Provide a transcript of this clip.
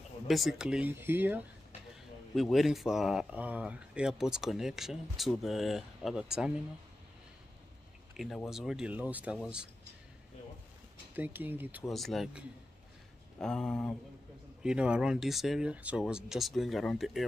Basically here we're waiting for our airport connection to the other terminal, and I was already lost. I was thinking it was like around this area, so I was just going around the